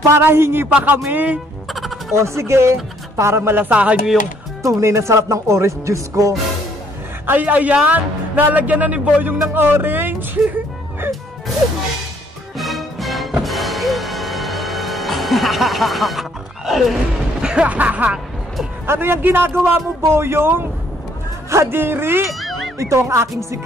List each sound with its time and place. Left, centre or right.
0.1 s speech: right
0.7 s a woman's voice: right
1.7 s music: centre
2.1 s speech: right
4.6 s speech: right
7.2 s a woman's voice: right
12.5 s music: centre; by 18.2 s right
18.9 s a man's voice: right
21.7 s speech: right
22.3 s music: centre
22.8 s speech: right